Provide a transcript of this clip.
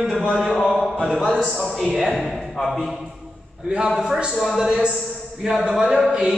The values of A and B. We have the first one, that is, we have the value of A.